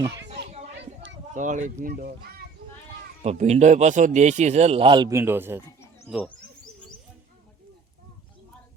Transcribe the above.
સોળી ભીંડો. તો ભીંડો પાછો દેશી છે, લાલ ભીંડો છે જો.